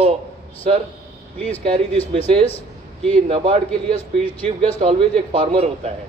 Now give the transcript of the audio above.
Sir, please carry this message कि नाबार्ड के लिए chief guest always एक फार्मर होता है।